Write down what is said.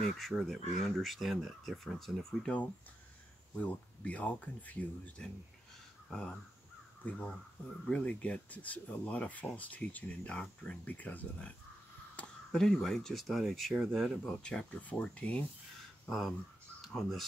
Make sure that we understand that difference. And if we don't, we will be all confused, and we will really get a lot of false teaching and doctrine because of that. But anyway, just thought I'd share that about chapter 14 on this.